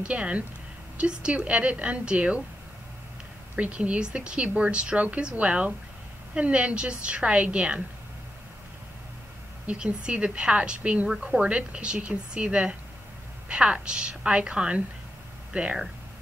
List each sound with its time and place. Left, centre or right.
0.1 s a woman's voice: centre
3.5 s a woman's voice: right
9.7 s a woman's voice: centre